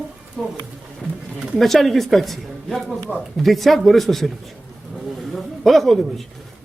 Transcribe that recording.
Начальник інспекції. Як вас звати? Дицяк Борис Васильович. Олег Володимирович.